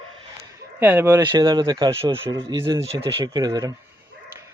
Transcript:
Yani böyle şeylerle de karşılaşıyoruz. İzlediğiniz için teşekkür ederim.